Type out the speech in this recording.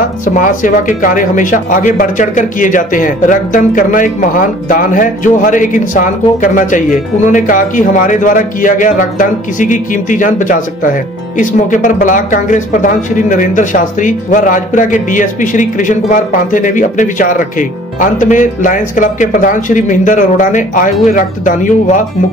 समाज सेवा के कार्य हमेशा आगे बढ़ चढ़कर किए जाते हैं। रक्तदान करना एक महान दान है जो हर एक इंसान को करना चाहिए। उन्होंने कहा कि हमारे द्वारा किया गया रक्तदान किसी की कीमती जान बचा सकता है। इस मौके पर ब्लॉक कांग्रेस प्रधान श्री नरेंद्र शास्त्री व राजपुरा के डीएसपी श्री कृष्ण कुमार पांथे ने भी अपने विचार रखे। अंत में लायंस क्लब के प्रधान श्री महेंद्र अरोड़ा ने आए हुए रक्तदानियों व।